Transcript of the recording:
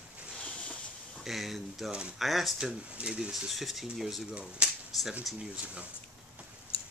And I asked him, maybe this is 15 years ago, 17 years ago.